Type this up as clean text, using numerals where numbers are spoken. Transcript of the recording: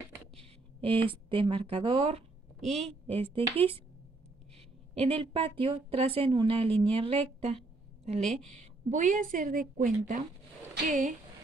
este marcador y este gis. En el patio tracen una línea recta, ¿sale? Voy a hacer de cuenta que